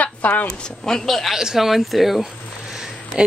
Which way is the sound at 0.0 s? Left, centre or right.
Left.